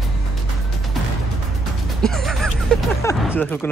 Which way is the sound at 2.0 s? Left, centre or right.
Centre.